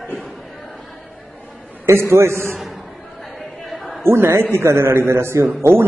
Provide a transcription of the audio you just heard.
Esto es una ética de la liberación o una